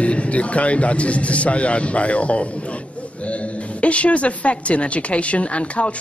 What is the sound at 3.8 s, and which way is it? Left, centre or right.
A man's voice, left.